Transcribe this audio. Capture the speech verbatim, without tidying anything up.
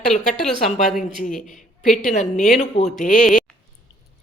కట్టలు కట్టలు సంపాదించి పెట్టిన నేను పోతే.